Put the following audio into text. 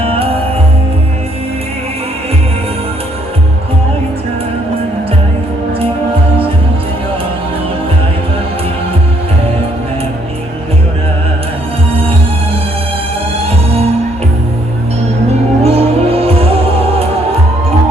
ขอให้เธอมั่นใจจริง ฉันจะยอมมอบกายพักพิงแอบแนบอิงนิรันดร์